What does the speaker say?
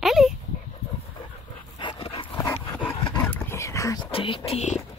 Ali. Ja, dygtig.